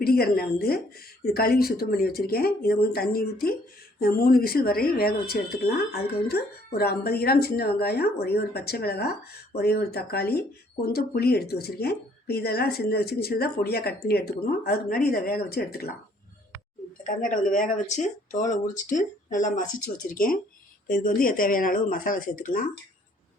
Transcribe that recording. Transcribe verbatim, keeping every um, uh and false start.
பிடிகரணை வந்து இது கழுவி சுத்தம் பண்ணி வச்சுருக்கேன். இதை கொஞ்சம் தண்ணி ஊற்றி மூணு விசில் வரையும் வேக வச்சு எடுத்துக்கலாம். அதுக்கு வந்து ஒரு ஐம்பது கிராம் சின்ன வெங்காயம், ஒரே ஒரு பச்சை மிளகாய், ஒரே ஒரு தக்காளி, கொஞ்சம் புளி எடுத்து வச்சுருக்கேன். இப்போ இதெல்லாம் சின்ன சின்ன சின்னதாக பொடியாக கட் பண்ணி எடுத்துக்கணும். அதுக்கு முன்னாடி இதை வேக வச்சு எடுத்துக்கலாம். இப்போ கருணக்கிழங்கு வேக வச்சு தோலை உரிச்சிட்டு நல்லா மசிச்சு வச்சுருக்கேன். இப்போ இதுக்கு வந்து தேவையான அளவு மசாலா சேர்த்துக்கலாம்.